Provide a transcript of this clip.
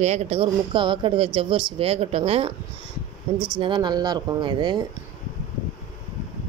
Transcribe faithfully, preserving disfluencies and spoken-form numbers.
வேகட்டுங்க. ஒரு முக்கால் வேக்காடு ஜவ்வரிசி வேகட்டுங்க. வெந்துச்சுன்னா தான் நல்லா இருக்குங்க இது.